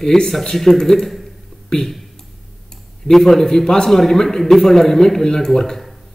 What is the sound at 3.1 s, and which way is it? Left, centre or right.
Speech, centre.